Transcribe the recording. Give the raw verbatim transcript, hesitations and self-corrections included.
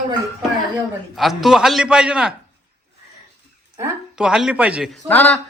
एवढाली, पाय एवढाली. आज तू हल्ली पाहिजे ना. हा? तू हल्ली पाहिजे ना ना.